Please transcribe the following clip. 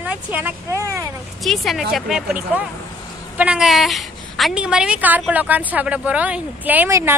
எனக்கு cheese sandwich எப்பவுமே பிடிக்கும். இப்போ நாங்கள் அன்றைக்கி மாதிரியே காருக்குள்ளே உட்காந்து சாப்பிட போகிறோம். கிளைமேட்.